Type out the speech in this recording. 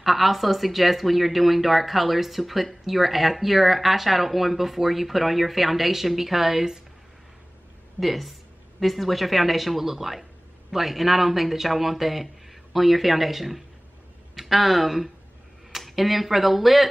I also suggest when you're doing dark colors to put your eyeshadow on before you put on your foundation, because this is what your foundation would look like. And I don't think that y'all want that on your foundation. And then for the